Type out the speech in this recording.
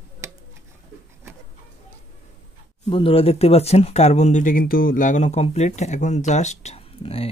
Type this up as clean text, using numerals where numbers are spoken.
বন্ধুরা দেখতে পাচ্ছেন কার্বন দুইটা কিন্তু লাগানো কমপ্লিট। এখন জাস্ট